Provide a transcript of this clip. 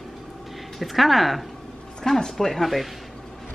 It's kind of split, huh, babe?